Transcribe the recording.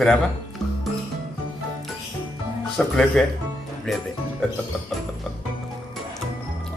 Berapa? Seblebek. Blebek.